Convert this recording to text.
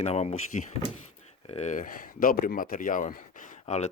Na mamuśki dobrym materiałem, ale.